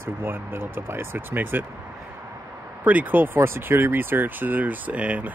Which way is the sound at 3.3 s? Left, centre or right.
Right.